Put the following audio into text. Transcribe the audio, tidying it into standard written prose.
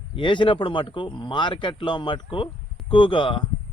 వేసినప్పుడు మటుకు మార్కెట్లో మటుకు ఎక్కువగా.